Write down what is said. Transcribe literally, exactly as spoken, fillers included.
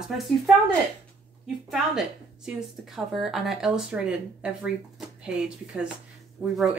Aspects. You found it! You found it! See, this is the cover, and I illustrated every page because we wrote.